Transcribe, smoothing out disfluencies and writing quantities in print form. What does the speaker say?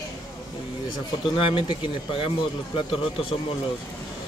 Y desafortunadamente quienes pagamos los platos rotos somos los